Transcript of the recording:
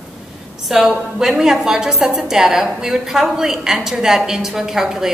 So when we have larger sets of data, we would probably enter that into a calculator.